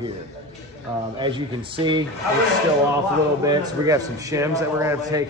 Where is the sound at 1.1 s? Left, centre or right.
Centre.